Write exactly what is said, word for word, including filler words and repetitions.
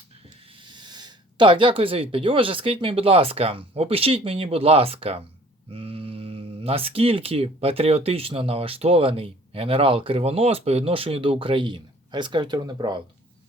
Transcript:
Так, дякую за відповідь. Отже, скажіть мені, будь ласка, опишіть мені, будь ласка, м, наскільки патріотично налаштований генерал Кривонос по відношенню до України? Хай скажуть ровно правду.